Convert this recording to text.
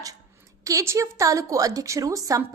KGF taluk ಅಧ್ಯಕ್ಷರು.